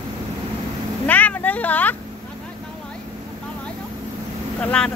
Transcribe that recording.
ណាមនុស្សហ៎ ក៏ឡើង។